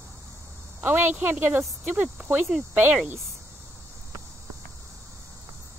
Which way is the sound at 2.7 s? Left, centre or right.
Right.